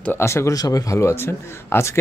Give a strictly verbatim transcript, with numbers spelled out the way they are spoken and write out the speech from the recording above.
তো আশা করি সবাই ভালো আছেন। আজকে।